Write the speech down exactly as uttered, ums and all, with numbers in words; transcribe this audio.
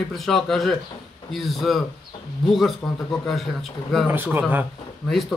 Prišao, kaže, iz Bugarsko, on tako kaže, znači kad gledamo tu stranu, da. Na istok.